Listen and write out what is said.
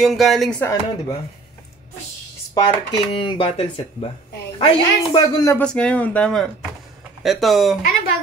Yung galing sa ano, di ba? Sparking Battle Set ba? Ay, yung bagong labas ngayon, tama. Ito. Ano bago?